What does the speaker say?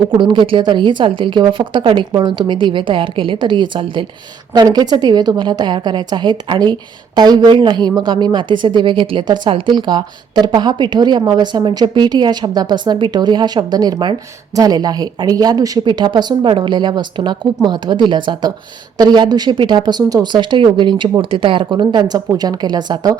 उकडून घेतले तरीही चालतील किंवा फक्त कणिक म्हणून तुम्ही दिवे तयार केले तरीही चालतील. कणकेचे दिवे तुम्हाला तयार करायचे आहेत. आणि ताई वेळ नाही, मग आम्ही मातीचे दिवे घेतले तर चालतील का? तर पहा, पिठोरी अमावस्या म्हणजे पीठ या शब्दापासून पिठोरी हा शब्द निर्माण झालेला आहे आणि या दिवशी पिठापासून बनवलेल्या वस्तूंना खूप महत्त्व दिलं जातं. तर या दिवशी पिठापासून 64 योगिनींची मूर्ती तयार करून त्यांचं पूजन केलं जातं.